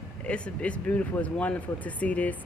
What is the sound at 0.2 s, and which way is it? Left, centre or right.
A woman's voice, centre.